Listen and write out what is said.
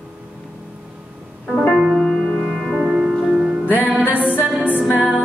Then the sudden smell.